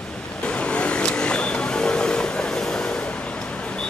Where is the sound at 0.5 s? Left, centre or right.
Left.